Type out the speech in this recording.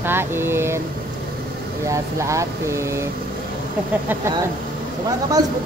Kain. Kaya sila ate. Yan. So mga kabals,